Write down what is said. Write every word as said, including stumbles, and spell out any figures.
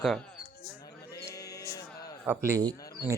का आपली.